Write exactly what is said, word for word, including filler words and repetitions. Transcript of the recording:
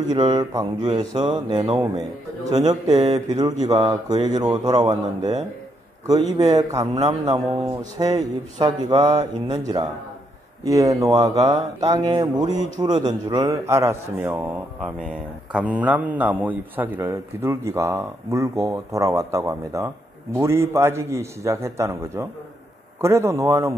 비둘기를 방주에서 내놓으매 저녁 때에 비둘기가 그에게로 돌아왔는데 그 입에 감람나무 새 잎사귀가 있는지라. 이에 노아가 땅에 물이 줄어든 줄을 알았으며. 아멘. 감람나무 잎사귀를 비둘기가 물고 돌아왔다고 합니다. 물이 빠지기 시작했다는 거죠. 그래도 노아는